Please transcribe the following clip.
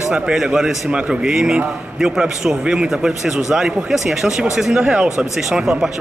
Na pele agora nesse macro game, deu pra absorver muita coisa pra vocês usarem, porque assim, a chance de vocês ainda é real, sabe? Vocês estão naquela parte.